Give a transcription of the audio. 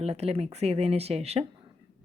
വെള്ളത്തിൽ മിക്സ് ചെയ്തതിന് ശേഷം.